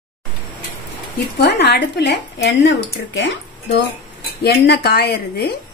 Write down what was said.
இப்போ நான் அடுப்பில் எண்ணெய் விட்டுருக்கேன். இதோ எண்ணெய் காயறது.